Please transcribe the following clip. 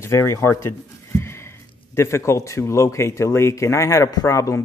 It's very difficult to locate the leak, and I had a problem.